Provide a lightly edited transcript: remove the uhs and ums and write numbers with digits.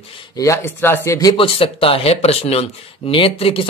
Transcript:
या इस तरह से भी पूछ सकता है प्रश्न, नेत्र किस।